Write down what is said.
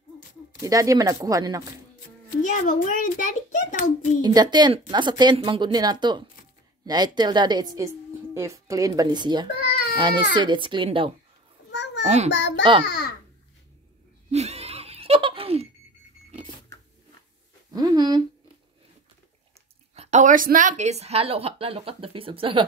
Si Daddy man nagkuha ni nak. Yeah, but where did Daddy get all these? In the tent. Nasa tent man gud ni nato. I tell Daddy it's if clean ba ni siya. And he said it's clean daw. Baba. Oh. Our snack is hello. Look at the face of Sarah.